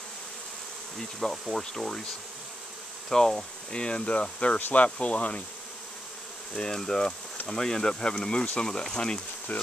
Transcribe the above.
Each about 4 stories tall, and they're slap full of honey. And I may end up having to move some of that honey to